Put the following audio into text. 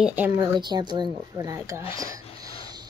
I am really canceling overnight, guys.